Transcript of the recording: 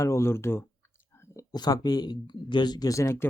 Olurdu. Ufak bir gözenekler.